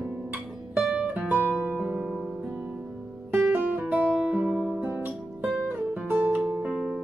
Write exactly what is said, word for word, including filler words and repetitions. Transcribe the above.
(no speech)